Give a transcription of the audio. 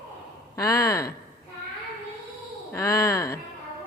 ఆ. ఆ.